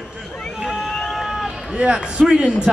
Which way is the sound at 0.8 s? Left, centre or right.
Centre.